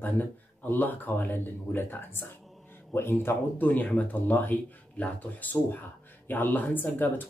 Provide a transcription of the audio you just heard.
ባንል አላህ ከዋለልን ውለታ አንጻር፣ ወኢን ተዑዱ ኒዕመተላሂ ላ ቱሕሱሃ፣ የአላህን ጸጋ።